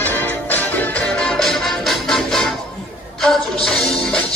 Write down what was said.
他总是。